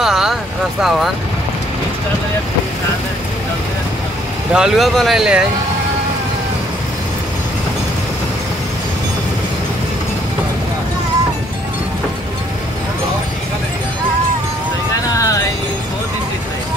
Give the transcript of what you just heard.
रास्ता वहाँ ढालुआ बनैले है। बहुत दिन।